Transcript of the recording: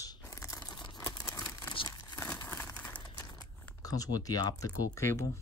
Comes with the optical cable.